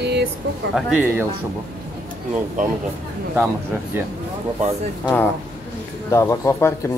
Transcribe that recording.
И сколько? А где я ел шубу? Ну, там же. Там же где? В аквапарке. А, да, в аквапарке мне.